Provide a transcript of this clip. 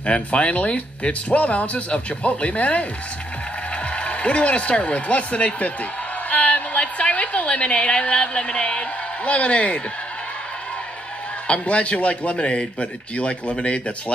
And finally, it's 12 ounces of Chipotle mayonnaise. What do you want to start with? Less than $8.50. Let's start with the lemonade. I love lemonade. Lemonade. I'm glad you like lemonade, but do you like lemonade that's less